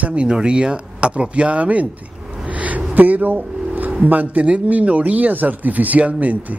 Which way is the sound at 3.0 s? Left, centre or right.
Right.